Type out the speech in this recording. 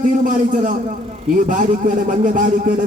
തീരുമാനിച്ചത് ഈ ബാരിക്കേഡ്, മഞ്ഞ ബാരിക്കേഡ്.